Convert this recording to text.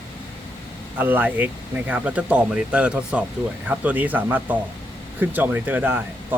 Ally X นะครับแล้วจะต่อมอนิเตอร์ทดสอบด้วยครับ ตัวนี้สามารถต่อขึ้นจอมอนิเตอร์ได้ต่อ